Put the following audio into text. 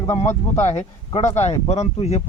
एकदम मजबूत आहे, कडक आहे, परंतु हे.